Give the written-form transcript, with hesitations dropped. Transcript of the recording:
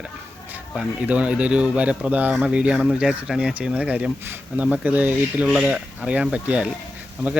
അപ്പം ഇതൊരു ഉപകാരപ്രദமான വീഡിയോ ആണെന്ന് വിചാരിച്ചിട്ടാണ് ഞാൻ ചെയ്യുന്നത്. കാര്യം നമുക്കിത് വീട്ടിലുള്ളത് അറിയാൻ പറ്റിയാൽ നമുക്ക്.